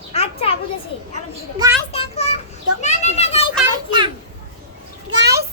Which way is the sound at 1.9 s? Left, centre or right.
Left.